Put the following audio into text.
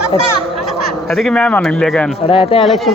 এদিকে মেহমান লেগেন। এটা এতে ইলেকশন।